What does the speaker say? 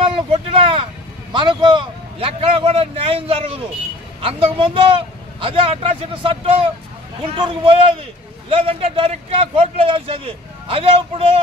కొట్టినా మనకు ఎక్కడా కూడా న్యాయం జరగదు. అంతకుముందు అదే అట్రాసిటీ చట్టం గుంటూరుకు పోయేది, లేదంటే డైరెక్ట్గా కోర్టులో వేసేది. అదే ఇప్పుడు.